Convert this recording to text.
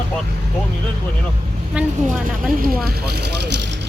ถอดโต๊ะนี้เลยดีกว่านี้เนาะ มันหัวนะมันหัว ถอดหัวเลย